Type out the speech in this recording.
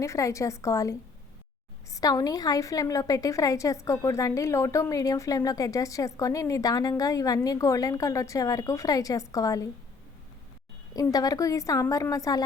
Fry చేసుకోవాలి. స్టవ్ని high ఫ్లేమ్లో పెట్టి ఫ్రై చేసుకోకూడదండి. లో టు మీడియం ఫ్లేమ్లోకి అడ్జస్ట్ చేసుకొని నిదానంగా ఇవన్నీ గోల్డెన్ కలర్ వచ్చే వరకు ఫ్రై చేసుకోవాలి. ఇంతవరకు ఈ సాంబార్ మసాలా.